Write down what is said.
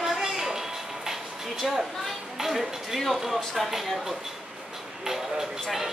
Teacher, 3 o'clock starting airport. Saturday.